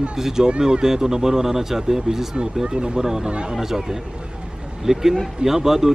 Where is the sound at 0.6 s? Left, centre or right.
Centre.